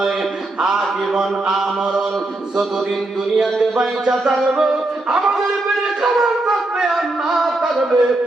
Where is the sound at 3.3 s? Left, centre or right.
Centre.